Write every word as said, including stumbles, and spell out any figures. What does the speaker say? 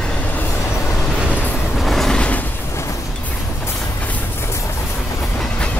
(no speech)